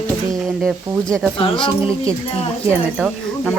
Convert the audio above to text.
എന്റെ പൂജയൊക്കെ ഫിനിഷിങ്ങിലേക്ക് എത്തിയിരിക്കുകയാണ് കേട്ടോ.